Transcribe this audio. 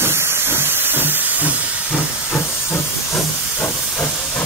(no speech)